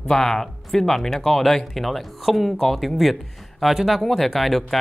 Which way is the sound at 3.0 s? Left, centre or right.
Centre.